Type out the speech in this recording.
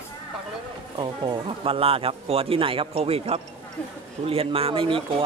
โอ้โหครับบ้านลาดครับกลัวที่ไหนครับโควิดครับ ทุเรียนมาไม่มีกลัว